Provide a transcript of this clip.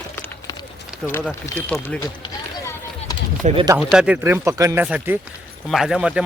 तर बघा किती पब्लिक आहे, सगळे धावतात ते ट्रेन पकडण्यासाठी. माझ्या मते.